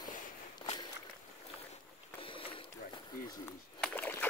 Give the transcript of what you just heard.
Right, easy, easy.